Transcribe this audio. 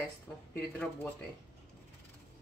Перед работой.